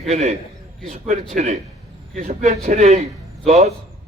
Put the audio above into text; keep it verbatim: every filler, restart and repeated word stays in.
এখানে কৃষকের ছেলে, কৃষকের ছেলে এই জজ।